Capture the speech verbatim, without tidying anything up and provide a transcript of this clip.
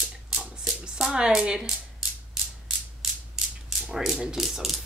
On the same side, or even do some